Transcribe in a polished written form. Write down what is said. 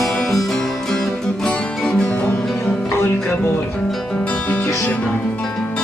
Помню только боль и тишина.